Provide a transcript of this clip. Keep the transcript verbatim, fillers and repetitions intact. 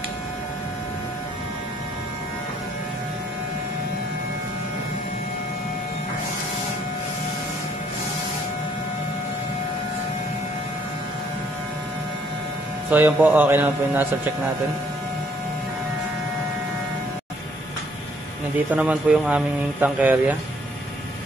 So yun po, okay naman po yung nasa check natin. Nandito naman po yung aming tank area.